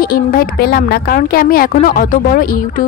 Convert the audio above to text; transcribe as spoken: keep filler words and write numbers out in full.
Invite পেলাম না, কারণ কি আমি এখনও অত বড় ইউটিউব।